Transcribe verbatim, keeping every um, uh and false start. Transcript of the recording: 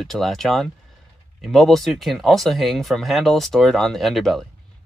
To latch on. A mobile suit can also hang from handles stored on the underbelly.